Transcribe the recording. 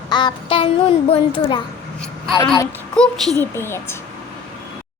Afternoon বন্ধুরা, আমার খুব খিদে পেয়ে গেছে।